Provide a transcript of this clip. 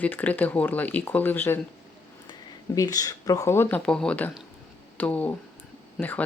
Відкрите горло. І коли вже більш прохолодна погода, то не